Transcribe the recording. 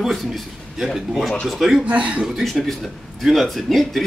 80. Я опять бумажку достаю, вот видишь, написано 12 дней, 3.